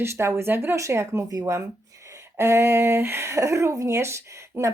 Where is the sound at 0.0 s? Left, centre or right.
Right.